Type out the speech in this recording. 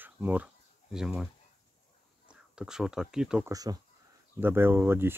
Мор зимой. Так что так, и только что добавил водички.